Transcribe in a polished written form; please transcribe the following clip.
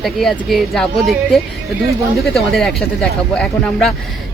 আজকে যাবো দেখতে। তো দুই বন্ধুকে তোমাদের একসাথে দেখাবো। এখন আমরা